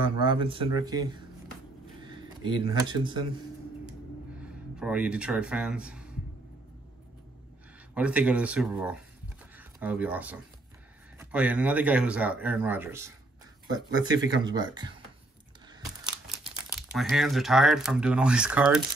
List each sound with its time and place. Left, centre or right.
0.0 s speech: centre
4.7 s speech: centre
7.9 s speech: centre
16.9 s speech: centre